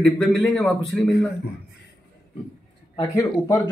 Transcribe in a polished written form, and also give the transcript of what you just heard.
डिब्बे मिलेंगे, वहाँ कुछ नहीं मिलना है। आखिर ऊपर।